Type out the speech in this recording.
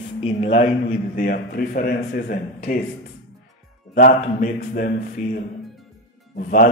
In line with their preferences and tastes, that makes them feel valued.